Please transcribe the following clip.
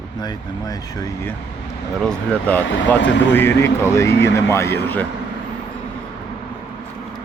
Тут навіть немає що її розглядати. 22 рік, але її немає вже.